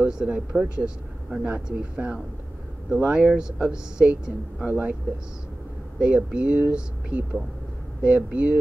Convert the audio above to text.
Those that I purchased are not to be found. The liars of Satan are like this. They abuse people. They abuse.